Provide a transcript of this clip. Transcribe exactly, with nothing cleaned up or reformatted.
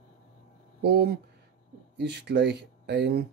Ohm ist gleich ein.